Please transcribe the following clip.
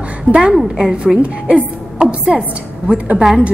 Donald Elfrink is obsessed with abandon.